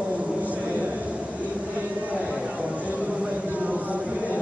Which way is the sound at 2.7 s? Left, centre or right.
Right.